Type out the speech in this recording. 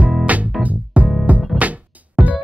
(no speech)